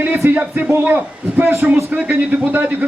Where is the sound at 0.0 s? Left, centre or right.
Right.